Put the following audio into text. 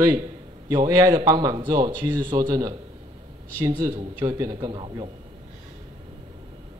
所以有 AI 的帮忙之后，其实说真的，心智图就会变得更好用。